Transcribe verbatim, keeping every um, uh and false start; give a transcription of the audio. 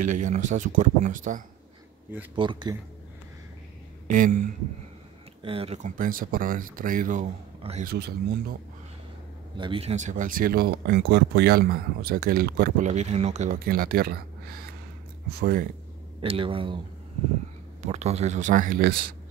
Ella ya no está, su cuerpo no está. Y es porque en eh, recompensa por haber traído a Jesús al mundo, la Virgen se va al cielo en cuerpo y alma. O sea que el cuerpo de la Virgen no quedó aquí en la tierra, fue elevado por todos esos ángeles.